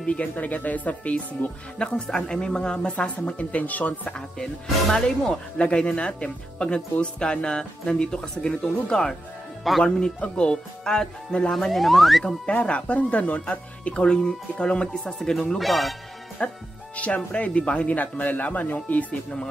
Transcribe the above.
Kaibigan talaga tayo sa Facebook na kung saan ay may mga masasamang intensyon sa atin. Malay mo, lagay na natin, pag nag-post ka na nandito ka sa ganitong lugar, 1 minute ago, at nalaman niya na marami kang pera, parang ganon, at ikaw lang mag-isa sa ganong lugar. At syempre, di ba, hindi natin malalaman yung isip ng mga